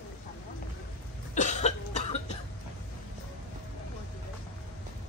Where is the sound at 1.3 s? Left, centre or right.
Centre.